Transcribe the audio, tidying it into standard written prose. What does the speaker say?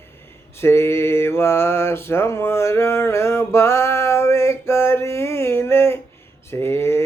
સેવા સમરણ ભાવે કરીને.